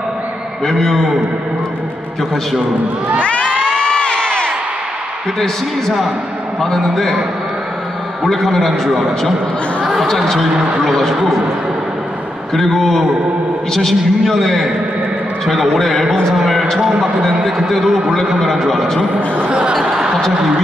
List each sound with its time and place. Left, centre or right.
0.7 s a man's voice: centre
3.6 s crowd: centre
4.2 s a sound: centre
6.6 s a man's voice: centre
8.2 s a man's voice: centre
12.5 s a man's voice: centre
17.3 s a man's voice: centre
17.6 s a man's voice: centre
19.7 s a sound: centre